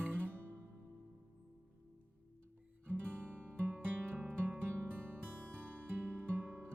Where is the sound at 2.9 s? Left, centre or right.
Right.